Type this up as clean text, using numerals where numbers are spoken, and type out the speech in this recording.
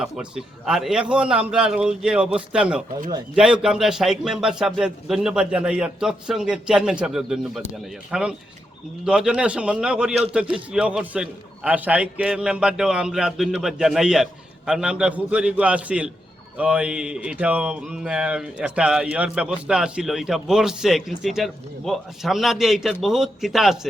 করছি। আর এখন আমরা ওই যে অবস্থান, যাই হোক, আমরা শাইক মেম্বার সাহেবের ধন্যবাদ জানাই আর তৎসঙ্গে চেয়ারম্যান সাহেবের ধন্যবাদ জানাই, আর কারণ দুজনে সমন্বয় করিয়াও তো কিছু ইয়ে করছেন। আর শাইক মেম্বারদেও আমরা ধন্যবাদ জানাই, আর কারণ আমরা পুকুরি গো আসিল, ওই এটাও একটা ইয়র ব্যবস্থা আছিল, এটা বলছে, কিন্তু এটার সামনা দিয়ে এটার বহুত কিতা আছে।